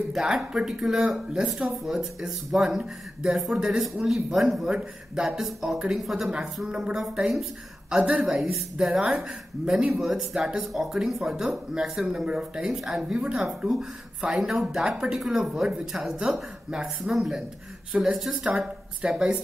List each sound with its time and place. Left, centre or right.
0.1 s speech: centre
13.1 s speech: centre